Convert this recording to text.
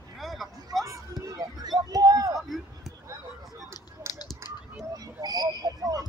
La petite passe. Une.